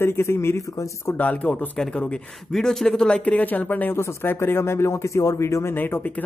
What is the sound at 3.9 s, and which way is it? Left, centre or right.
Speech, left.